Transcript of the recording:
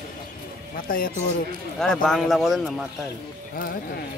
মাথায় এত বড়। আরে বাংলা বলেন না, মাথায়। হ্যাঁ।